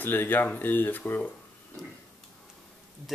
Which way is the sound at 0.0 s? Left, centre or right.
Left.